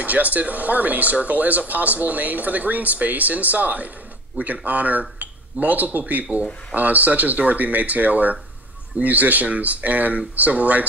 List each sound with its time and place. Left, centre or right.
0.0 s speech: right